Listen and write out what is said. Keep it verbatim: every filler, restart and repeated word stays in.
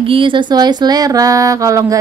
Sesuai selera. Kalau nggak